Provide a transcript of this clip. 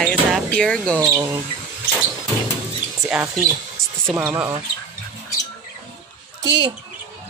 Tayo sa Puregold. Si Aki. Si Mama, oh. Ki!